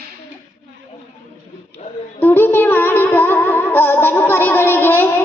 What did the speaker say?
ದುಡಿಮೆ ಮಾಡಿದ ದನಕರುಗಳಿಗೆ.